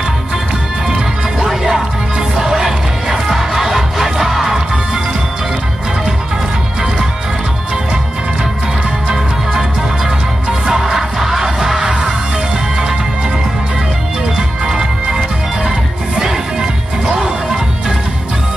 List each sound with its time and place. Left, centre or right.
1.4 s music: centre
9.1 s music: centre
14.7 s music: centre